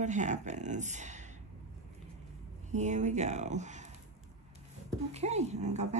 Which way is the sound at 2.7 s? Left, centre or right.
Right.